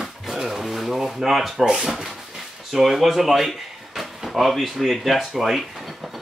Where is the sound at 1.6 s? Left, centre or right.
Centre.